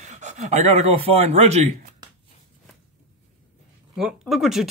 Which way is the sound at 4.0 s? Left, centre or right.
Centre.